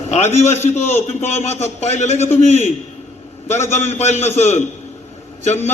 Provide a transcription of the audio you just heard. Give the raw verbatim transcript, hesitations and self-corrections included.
आदिवासी तो पिंपळा माथा पाहिलेलं आहे का तुम्ही? बऱ्याच जणांनी पाहिलं नसल. चन्ना.